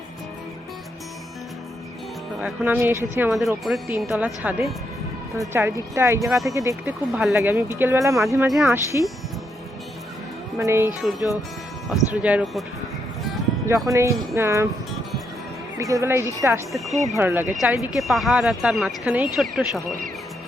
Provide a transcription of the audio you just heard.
তো এখন আমি এসেছি আমাদের ওপরের তিনতলা ছাদে। তো চারিদিকটা এই জায়গা থেকে দেখতে খুব ভালো লাগে। আমি বিকেলবেলা মাঝে মাঝে আসি, মানে এই সূর্য অস্তজয়ের ওপর যখন এই বিকেলবেলা এই দিকটা আসতে খুব ভালো লাগে। চারিদিকে পাহাড় আর তার মাঝখানে এই ছোট্ট শহর।